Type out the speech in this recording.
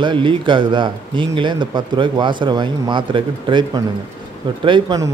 League ஆகுதா? நீங்களே இந்த 10 ரூபாய்க்கு வாசரை வாங்கி மாத்திரைக்கு ட்ரை பண்ணுங்கள். ஸோ ட்ரை பண்ணும்போது.